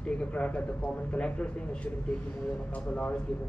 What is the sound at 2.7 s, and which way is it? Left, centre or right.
Speech, left.